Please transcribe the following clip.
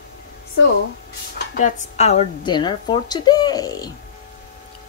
So, that's our dinner for today.